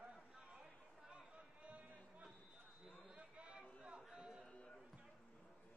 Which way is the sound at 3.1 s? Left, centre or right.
Centre.